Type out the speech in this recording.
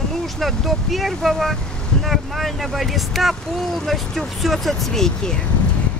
Нужно до первого нормального листа полностью все соцветие.